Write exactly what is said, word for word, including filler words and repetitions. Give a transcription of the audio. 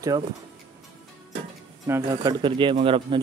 तो अब इतना सा कट कर दिया, मगर अपना।